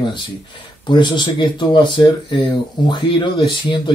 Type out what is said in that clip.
En sí. Por eso sé que esto va a ser un giro de 180.